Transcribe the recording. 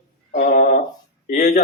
ये जे.